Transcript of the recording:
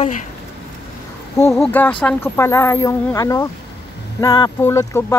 Huhugasan ko pala yung ano, napulot ko ba.